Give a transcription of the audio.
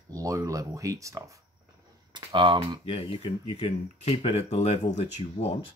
low level heat stuff. Yeah, you can keep it at the level that you want.